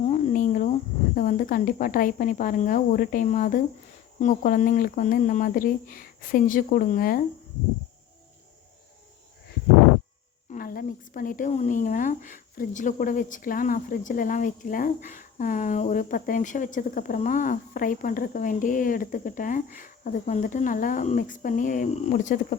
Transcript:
நீங்களும் இதை வந்து கண்டிப்பாக ட்ரை பண்ணி பாருங்கள். ஒரு டைமாவது உங்கள் குழந்தைங்களுக்கு வந்து இந்த மாதிரி செஞ்சு கொடுங்க. நல்லா மிக்ஸ் பண்ணிவிட்டு நீங்கள் வேணால் ஃப்ரிட்ஜில் கூட வச்சுக்கலாம். நான் ஃப்ரிட்ஜிலலாம் வைக்கல. ஒரு 10 நிமிஷம் வச்சதுக்கப்புறமா ஃப்ரை பண்ணுறதுக்கு வேண்டி எடுத்துக்கிட்டேன். அதுக்கு வந்துட்டு நல்லா மிக்ஸ் பண்ணி முடித்ததுக்கு.